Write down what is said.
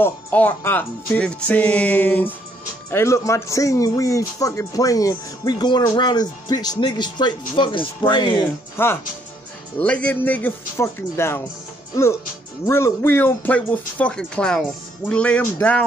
RI 15. Hey, look, my team, we ain't fucking playing. We going around this bitch nigga straight fucking spraying. Huh? Lay a nigga fucking down. Look, really, we don't play with fucking clowns. We lay them down.